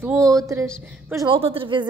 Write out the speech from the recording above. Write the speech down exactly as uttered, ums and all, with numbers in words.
Outras, depois volto outra vez.